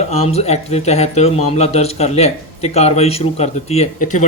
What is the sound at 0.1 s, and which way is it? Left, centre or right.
A man's voice, centre.